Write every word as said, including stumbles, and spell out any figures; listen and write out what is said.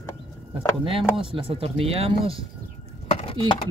Las ponemos, las atornillamos y